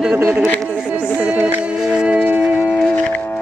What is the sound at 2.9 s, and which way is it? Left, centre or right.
Music, left.